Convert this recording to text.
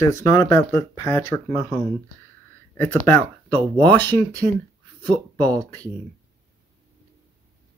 It's not about the Patrick Mahomes. It's about the Washington football team.